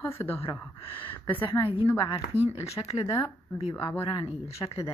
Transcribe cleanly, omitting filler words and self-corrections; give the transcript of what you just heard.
في ظهرها. بس إحنا عايزين نبقى عارفين الشكل ده بيبقى عبارة عن إيه. الشكل ده.